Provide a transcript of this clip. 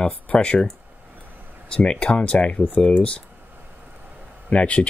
Enough pressure to make contact with those and actually.